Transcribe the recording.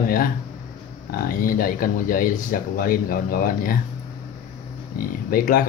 Ya. Nah, ini ada ikan mujair sisa kemarin kawan-kawan ya. Nih, baiklah.